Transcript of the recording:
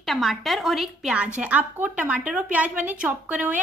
टमाटर और एक प्याज है। आपको टमाटर और प्याज मैंने चॉप करे हुए हैं।